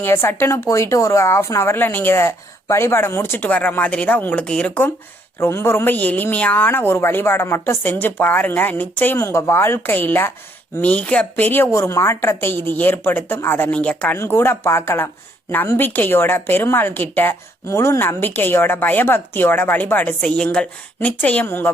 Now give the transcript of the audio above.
நீங்கள் சட்டுன்னு போயிட்டு ஒரு ஹாஃப் அன் ஹவரில் நீங்கள் வழிபாடை முடிச்சுட்டு வர்ற மாதிரி தான் உங்களுக்கு இருக்கும். ரொம்ப ரொம்ப எளிமையான ஒரு வழிபாடை மட்டும் செஞ்சு பாருங்க. நிச்சயம் உங்கள் வாழ்க்கையில் மிக பெரிய ஒரு மாற்றத்தை இது ஏற்படுத்தும். அதை நீங்கள் கண்கூட பார்க்கலாம். நம்பிக்கையோட பெருமாள் கிட்ட முழு நம்பிக்கையோட பயபக்தியோட வழிபாடு செய்யுங்கள். நிச்சயம் உங்க